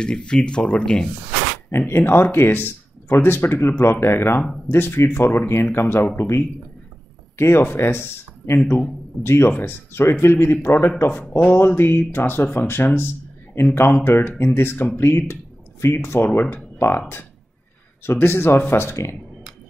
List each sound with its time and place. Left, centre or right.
0.0 s speech: centre
1.7 s speech: left
8.5 s speech: left
9.2 s speech: left
16.3 s speech: left
18.0 s speech: left